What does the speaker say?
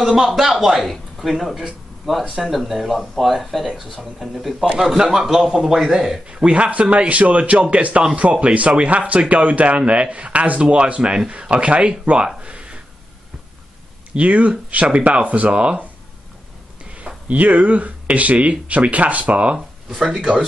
Them up that way. Can we not just like send them there like by FedEx or something in a big box? No, because they might blow up on the way there. We have to make sure the job gets done properly, so we have to go down there as the wise men. Okay? Right. You shall be Balthazar. You, Ishi, shall be Caspar. The friendly ghost.